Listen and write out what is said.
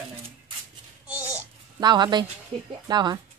Đau hả Bi? Đau hả?